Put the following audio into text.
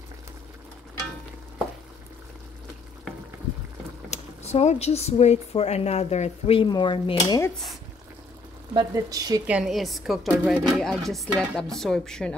So just wait for another 3 more minutes. But the chicken is cooked already. I just let absorption.